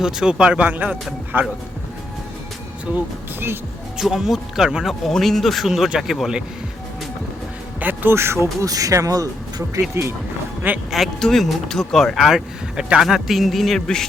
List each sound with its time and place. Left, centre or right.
0.0 s speech: centre
3.9 s speech: centre
7.8 s speech: right
9.9 s speech: right
10.9 s speech: centre